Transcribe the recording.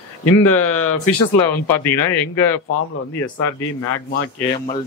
இந்த ஃபிஷஸில் வந்து பார்த்தீங்கன்னா எங்கள் ஃபார்மில் வந்து SRD, magma, KML,